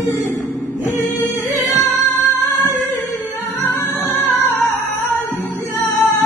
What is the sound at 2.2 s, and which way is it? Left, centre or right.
Music, right.